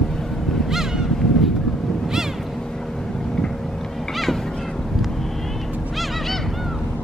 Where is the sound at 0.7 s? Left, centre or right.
Centre.